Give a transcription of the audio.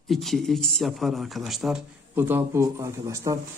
2x yapar arkadaşlar. Bu da bu arkadaşlar.